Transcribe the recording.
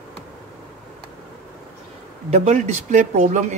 Double display problem.